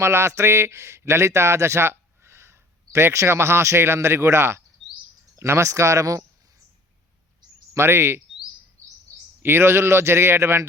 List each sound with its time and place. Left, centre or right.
0.0 s a man's voice: right
7.7 s speech: right
9.4 s speech: right